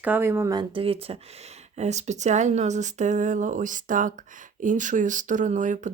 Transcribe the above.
Цікавий момент, дивіться, спеціально застелила ось так іншою стороною.